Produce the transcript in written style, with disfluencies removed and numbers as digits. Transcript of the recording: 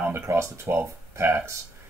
Across the 12 packs.